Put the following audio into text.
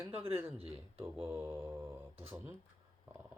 생각이라든지 또 뭐 무슨